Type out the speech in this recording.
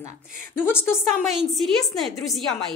Ну вот что самое интересное, друзья мои.